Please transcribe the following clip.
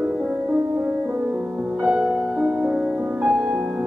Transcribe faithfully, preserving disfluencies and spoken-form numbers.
(no speech)